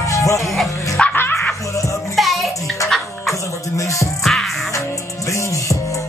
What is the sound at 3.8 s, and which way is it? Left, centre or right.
Music, left.